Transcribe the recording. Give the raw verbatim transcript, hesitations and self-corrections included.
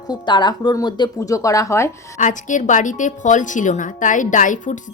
খুব তাড়াহুড়োর মধ্যে পুজো করা হয়। আজকের বাড়িতে ফল ছিল না, তাই ড্রাই ফ্রুটস।